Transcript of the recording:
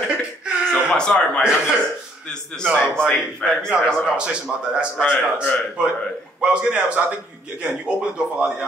So, sorry, Mike. I'm just No, Mike, we got a conversation about that. That's nuts. But what I was getting at was, I think, you open the door for a lot of the